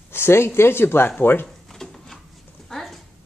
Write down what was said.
See, there's your blackboard. What?